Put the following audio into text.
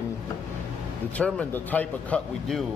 Determine the type of cut we do.